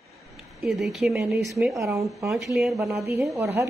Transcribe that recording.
ये देखिए मैंने इसमें अराउंड 5 लेयर बना दी है और हर